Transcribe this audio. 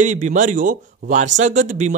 જેવી બીમારીઓ વારસાગત બીમારી.